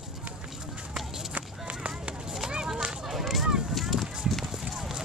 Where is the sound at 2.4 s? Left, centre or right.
Right.